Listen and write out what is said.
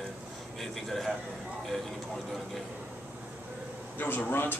And anything could have happened at any point during the game. There was a run.